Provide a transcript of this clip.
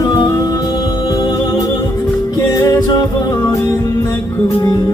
깨져버린 내 꿈이.